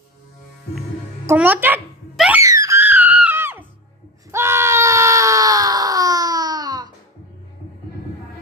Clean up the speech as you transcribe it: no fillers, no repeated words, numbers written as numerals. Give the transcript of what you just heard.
¿Cómo te atreves? ¡Ah!